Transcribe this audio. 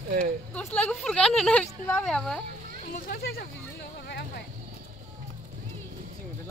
गस्ला गुफुर गानोना बिसिनि बाबायाबो मोखां साइसाव बिदि नुहरबाय ओमफ्राय।